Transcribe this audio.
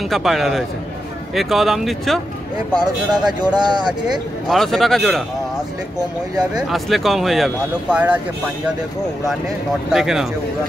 পায়রা রয়েছে, এর কত দাম দিচ্ছ? এ 1200 টাকা জোড়া আছে। 1200 টাকা জোড়া। আসলে কম হয়ে যাবে। আসলে কম হয়ে যাবে। ভালো পায়রা আছে, পাঞ্জা দেখো, উড়ানে নটটা দেখে নাও। উড়ান।